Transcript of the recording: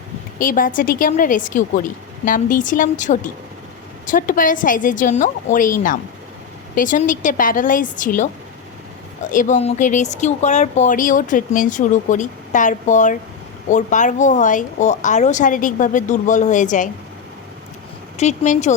এই বাচ্চাটিকে আমরা রেস্কিউ করি, নাম দিয়েছিলাম ছোটি। ছোট্ট পাড়ার সাইজের জন্য ওর এই নাম। পেছন দিকটা প্যারালাইজ ছিল এবং ওকে রেস্কিউ করার পরই ও ট্রিটমেন্ট শুরু করি। তারপর ওর পার্ভো হয়, ও আরও শারীরিকভাবে দুর্বল হয়ে যায়। ট্রিটমেন্ট।